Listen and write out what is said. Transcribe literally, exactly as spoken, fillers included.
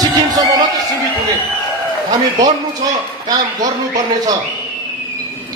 सिक्किमसम्म मात्रै सीमित हुने। हामी बढ्नु छ, काम गर्नुपर्नेछ।